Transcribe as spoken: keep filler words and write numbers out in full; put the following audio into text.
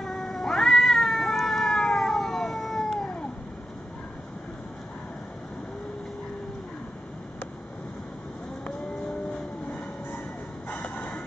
(no speech)